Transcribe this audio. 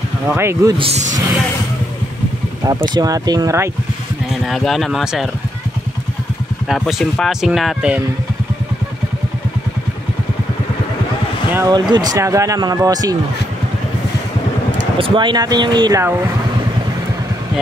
Okay, goods. Tapos yung ating right. Ayan, nagana mga sir. Tapos yung passing natin. Yan, all goods, nagana mga bossing. Tapos buhayin natin yung ilaw.